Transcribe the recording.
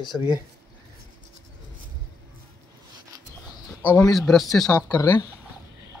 सब ये। अब हम इस ब्रश से साफ़ कर रहे हैं।